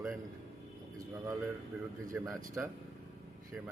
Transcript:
ইস্টবেঙ্গলের বিরুদ্ধে যে ম্যাচটা, সে।